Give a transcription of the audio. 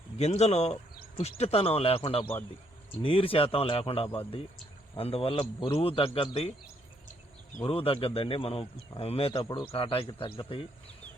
గింజలో పుష్టితనం లేకుండా పోద్ది, నీరు శాతం లేకుండా పోద్ది. అందువల్ల బరువు తగ్గద్దండి. మనం అమ్మేటప్పుడు కాటాకి తగ్గుతాయి.